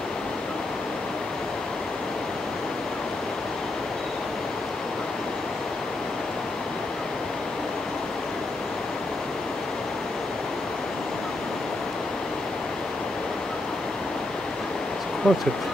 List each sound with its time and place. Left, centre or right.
15.2 s speech: centre